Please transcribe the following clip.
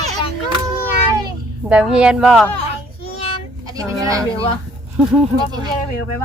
ไปโรงเรียนบ่ อันนี้ไม่ใช่ เววะ ไม่ใช่เววไป